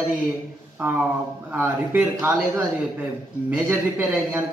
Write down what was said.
అది రిపేర్ కాలేదు, అది మేజర్ రిపేర్ అయింది కనుక.